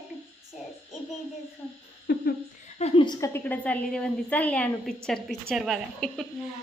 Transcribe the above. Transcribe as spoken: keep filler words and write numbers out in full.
Picture इथे इथे. अनुष्का तिकडे चालली, ते म्हणते चालली अनु पिक्चर पिक्चर बघा.